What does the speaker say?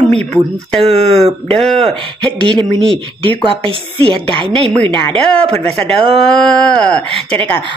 มีบุญเติบเด้อ เฮ็ดดีในมื้อนี้ดีกว่าไปเสียดายในมื้อหน้าเด้อ เพิ่นว่าซั่นเด้อ จั่งใดก็